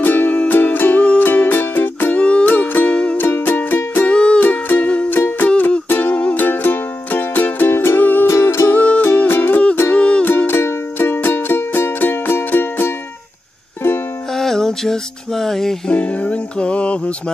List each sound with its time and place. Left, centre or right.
0.0 s music: left
2.1 s music: left
2.4 s music: left
3.2 s music: left
4.0 s music: left
5.1 s music: left
8.0 s music: left
8.3 s music: left
8.6 s music: left
9.0 s music: left
9.8 s music: left
10.2 s music: left
14.3 s music: centre
15.9 s music: left